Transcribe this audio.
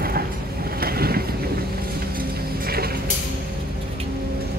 (no speech)